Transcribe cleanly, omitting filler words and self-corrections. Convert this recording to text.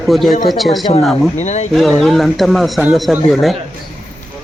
పూజ అయితే చేస్తున్నాము. ఇగో వీళ్ళంతా మా సంఘ సభ్యులే.